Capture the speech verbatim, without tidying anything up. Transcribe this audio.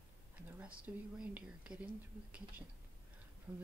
And the rest of you reindeer get in through the kitchen. From the